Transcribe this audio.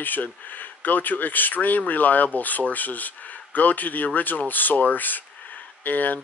Go to extreme reliable sources, go to the original source, and